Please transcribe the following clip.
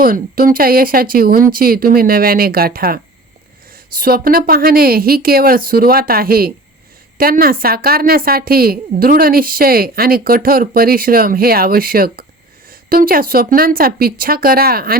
तुमच्या यशाची उंची तुम्ही नव्याने गाठा. स्वप्न पाहणे ही केवळ सुरुवात आहे. त्यांना साकारण्यासाठी दृढ निश्चय आणि कठोर परिश्रम हे आवश्यक. तुमच्या स्वप्नांचा पिच्छा करा. आणि.